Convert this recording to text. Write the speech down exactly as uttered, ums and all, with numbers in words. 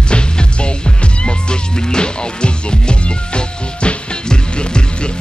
Four. My freshman year, I was a motherfucker. Nigga, nigga.